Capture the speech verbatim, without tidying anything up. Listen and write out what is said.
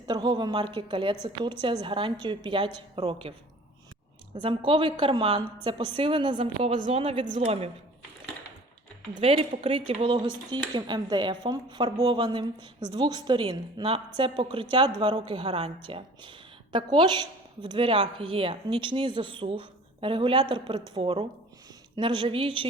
Торгової марки Калеце, Турція, з гарантією п'ять років. Замковий карман – це посилена замкова зона від зломів. Двері покриті вологостійким М Д Ф фарбованим з двох сторін. На це покриття два роки гарантія. Також в дверях є нічний засув, регулятор притвору, нержавіючий.